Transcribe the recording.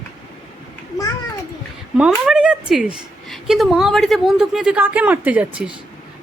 মামা বাড়ি যাচ্ছিস? কিন্তু মামা বাড়িতে বন্দুক নিয়ে তুই কাকে মারতে যাচ্ছিস?